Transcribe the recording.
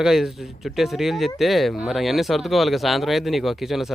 చుట్టేసి రీల్ చెప్తే మరి అవన్నీ సర్దుకోవాలి కదా, సాయంత్రం అయితే నీకు కిచెన్లో.